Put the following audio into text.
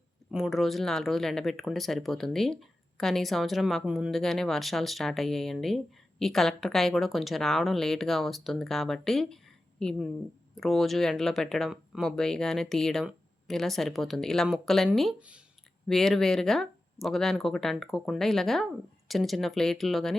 3 రోజులు 4 రోజులు ఎండబెట్టుకుంటే సరిపోతుంది. కానీ ఈ సంవత్సరం మాకు ముందుగానే వర్షాలు స్టార్ట్ అయ్యాయండి. ఈ కలెక్టర్ కాయ కూడా కొంచెం రావడం లేట్గా వస్తుంది కాబట్టి ఈ రోజు ఎండలో పెట్టడం, మొబ్బైగానే తీయడం ఇలా సరిపోతుంది. ఇలా ముక్కలన్నీ వేరువేరుగా ఒకదానికొకటి అంటుకోకుండా ఇలాగా చిన్న చిన్న ప్లేట్లలో కానీ.